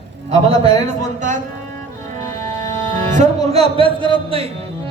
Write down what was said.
आम्हाला पॅरेंट्स म्हणतात, सर, पोरगा अभ्यास करत नाही.